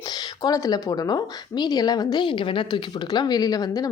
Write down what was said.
குளத்துல போடணும். மீதியெல்லாம் வந்து எங்கே வேணால் தூக்கி போட்டுக்கலாம். வெளியில் வந்து நம்ம.